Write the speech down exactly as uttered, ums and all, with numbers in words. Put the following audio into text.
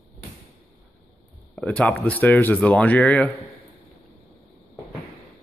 At the top of the stairs is the laundry area.